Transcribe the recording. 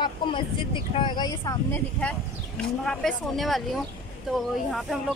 आपको मस्जिद दिख रहा होगा, ये सामने दिखा है, वहाँ पे सोने वाली हूँ। तो यहाँ पे हम लोग।